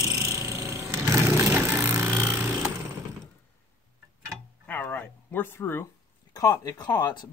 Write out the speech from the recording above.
All right, we're through. It caught,